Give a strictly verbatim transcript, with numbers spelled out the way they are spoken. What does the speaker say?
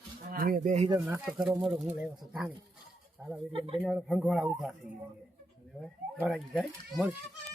હું બે હીરો નાસ્તો કરવા મળો, હું લાવ્યો છું ધાણી. સારા વિડીયો બનાવ્યો, ફંગોળા ઊભા થઈ ગયા અને હવે ધોરાજી જાય મળશે.